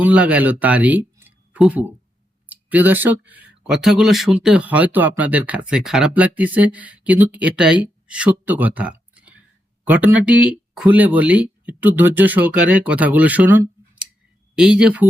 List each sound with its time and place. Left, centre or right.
0.0 s speech: centre